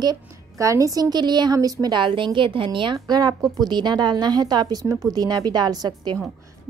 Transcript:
Garnishing के लिए हम इसमें डाल देंगे धनिया। अगर आपको पुदीना डालना है तो आप इसमें पुदीना भी डाल सकते हो।